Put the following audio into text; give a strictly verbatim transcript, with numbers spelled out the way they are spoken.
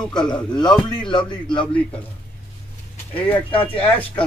Colour, lovely lovely lovely colour. এই একটা আছে অ্যাশ কালার।